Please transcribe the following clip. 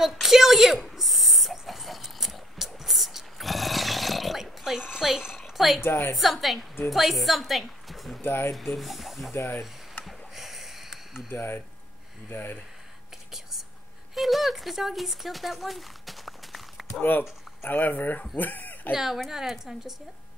Will kill you! Play, play, play, play You died, something. Play didn't you? something. You died, didn't you? Died. You died. You died. I'm gonna kill someone. Hey, look, the doggies killed that one. Well, however, No, we're not out of time just yet.